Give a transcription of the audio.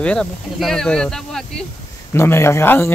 Mira, El día de hoy andamos aquí. No me había fijado en